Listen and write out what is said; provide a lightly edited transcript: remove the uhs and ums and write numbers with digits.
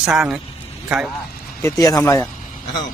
สร้างขายเตี้ยๆทำอะไรอ่ะ อ้าว